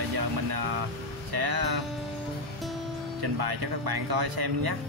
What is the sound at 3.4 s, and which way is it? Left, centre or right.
Speech, right.